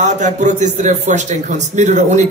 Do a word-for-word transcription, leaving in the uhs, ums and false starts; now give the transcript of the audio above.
Tag, das du dir vorstellen kannst, mit oder ohne.